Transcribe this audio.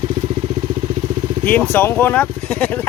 ทีมสองคนครับ